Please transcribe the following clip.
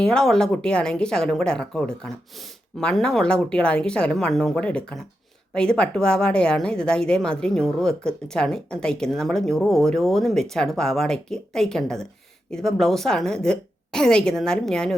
നീളമുള്ള കുട്ടിയാണെങ്കിൽ ശകലം കൂടെ ഇറക്കം എടുക്കണം. വണ്ണമുള്ള കുട്ടികളാണെങ്കിൽ ശകലം വണ്ണവും കൂടെ എടുക്കണം. അപ്പോൾ ഇത് പട്ടുപാവാടയാണ്. ഇതാ ഇതേമാതിരി ഞുറു വെച്ചാണ് തയ്ക്കുന്നത്. നമ്മൾ ഞുറു ഓരോന്നും വെച്ചാണ് പാവാടയ്ക്ക് തയ്ക്കേണ്ടത്. ഇതിപ്പോൾ ബ്ലൗസാണ് ഇത് തയ്ക്കുന്നത്. എന്നാലും ഞാൻ.